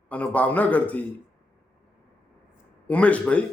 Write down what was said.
અને ભાવનગરથી ઉમેશભાઈ.